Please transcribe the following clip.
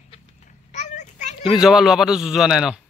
তুমি যোৱাবাৰ লোৱাৰ পৰাতো যুঁজোৱা নাই ন?